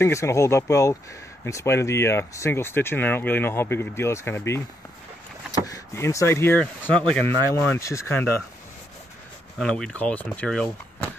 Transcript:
Think it's going to hold up well in spite of the single stitching. I don't really know how big of a deal it's going to be. The inside here, it's not like a nylon, it's just kind of, I don't know what you'd call this material.